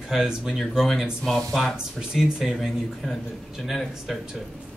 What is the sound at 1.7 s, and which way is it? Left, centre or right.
Speech, centre.